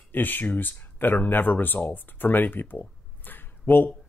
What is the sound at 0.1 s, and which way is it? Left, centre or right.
Speech, left.